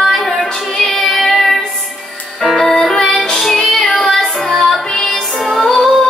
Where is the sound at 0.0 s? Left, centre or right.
Centre.